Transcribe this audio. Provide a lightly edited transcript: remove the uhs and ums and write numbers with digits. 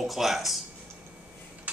Class.